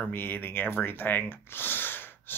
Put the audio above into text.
Permeating everything.